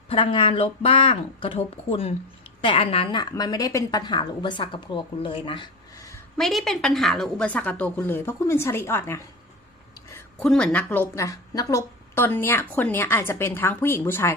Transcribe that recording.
พลังงานลบบ้างกระทบคุณ แต่อันนั้นอะมันไม่ได้เป็นปัญหาหรืออุปสรรคกับตัวคุณเลยนะ ไม่ได้เป็นปัญหาหรืออุปสรรคกับตัวคุณเลย เพราะคุณเป็น Chariot ไง คุณเหมือนนักรบไงนักรบตนเนี้ย คนเนี้ยอาจจะเป็นทั้งผู้หญิงผู้ชาย